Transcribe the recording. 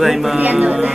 ざいます。